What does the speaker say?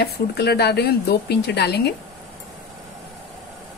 Food colour डाल रही हूँ, 2 पिंच डालेंगे।